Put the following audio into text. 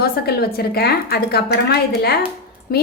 தோசைக்கல் வச்சுருக்கேன். அதுக்கப்புறமா இதில்